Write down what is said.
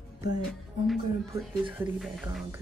But I'm gonna put this hoodie back on.